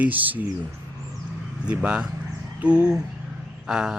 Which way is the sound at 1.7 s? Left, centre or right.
Centre.